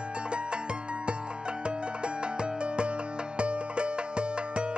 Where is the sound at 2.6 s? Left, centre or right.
Right.